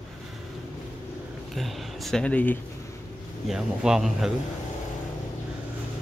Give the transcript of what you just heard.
Ok, sẽ đi dạo một vòng thử.